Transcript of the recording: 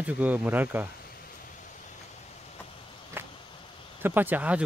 아주 그 뭐랄까 텃밭이 아주.